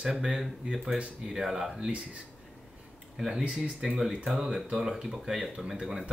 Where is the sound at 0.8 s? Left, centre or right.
Right.